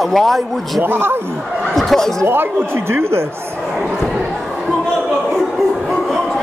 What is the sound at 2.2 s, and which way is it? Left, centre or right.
Speech, right.